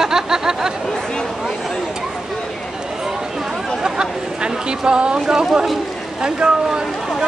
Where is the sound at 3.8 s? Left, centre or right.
Right.